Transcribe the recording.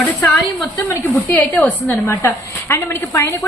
Sorry మొత్తం మనకి బుట్టి అయితే వస్తుంది అనమాట. అండ్ మనకి పైన కూడా.